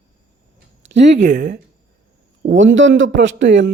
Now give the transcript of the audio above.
ಹೀಗೆ ಒಂದೊಂದು ಪ್ರಶ್ನೆಯಲ್ಲಿ.